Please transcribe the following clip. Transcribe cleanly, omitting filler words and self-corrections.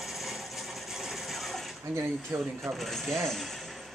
I'm gonna get killed in cover again.